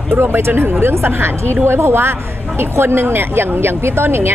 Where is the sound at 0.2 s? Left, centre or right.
Right.